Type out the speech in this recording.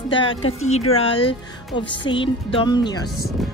The Cathedral of Saint Domnius.